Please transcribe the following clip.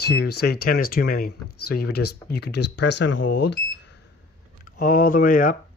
To say 10 is too many. So you could just press and hold all the way up.